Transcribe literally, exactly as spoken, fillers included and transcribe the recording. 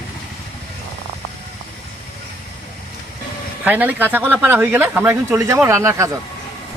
Finally কাঁচা কলা পাড়া হয়ে গেলে, আমরা এখন চলে যাবো রান্নার কাজত।